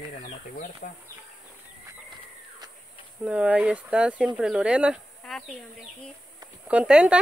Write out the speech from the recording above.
Miren la mate huerta. No, ahí está siempre Lorena. Ah, sí, hombre, aquí. ¿Contenta?